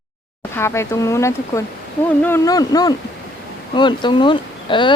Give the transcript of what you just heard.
พาไปตรงนู้นนะทุกคนนู่นนู่นนู่นนู่น นู่นตรงนู้น เอ